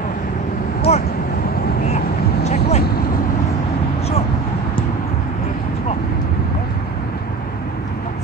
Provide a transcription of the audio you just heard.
Work. Yeah. Check away. Sure. Here comes the ball.